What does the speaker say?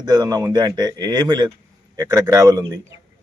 ఏదన్నా ఉంది అంటే ఏమీ లేదు. ఎక్కడ గ్రావెల్ ఉంది,